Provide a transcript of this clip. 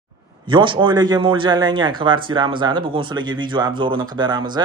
Yosh oilaga mo'ljallangan kvartiramizni bugun sizlarga video обзор ini qilib beramiz.